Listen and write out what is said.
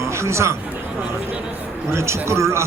항상 우리 축구를.